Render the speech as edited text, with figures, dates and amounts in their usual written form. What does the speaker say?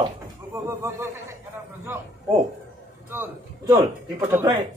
Oh. Betul, dipedhot bae.